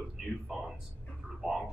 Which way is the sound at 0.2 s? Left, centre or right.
Centre.